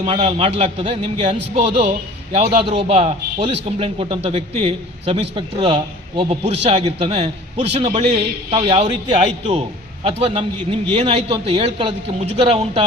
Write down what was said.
ಮಾಡಲಾಗ್ತದೆ. ನಿಮಗೆ ಅನಿಸ್ಬೋದು, ಯಾವುದಾದ್ರೂ ಒಬ್ಬ ಪೊಲೀಸ್ ಕಂಪ್ಲೇಂಟ್ ಕೊಟ್ಟಂಥ ವ್ಯಕ್ತಿ ಸಬ್ ಇನ್ಸ್ಪೆಕ್ಟರ್ ಒಬ್ಬ ಪುರುಷ ಆಗಿರ್ತಾನೆ. ಪುರುಷನ ಬಳಿ ತಾವು ಯಾವ ರೀತಿ ಆಯಿತು ಅಥವಾ ನಿಮ್ಗೆ ಏನಾಯಿತು ಅಂತ ಹೇಳ್ಕೊಳ್ಳೋದಕ್ಕೆ ಮುಜುಗರ ಉಂಟಾ.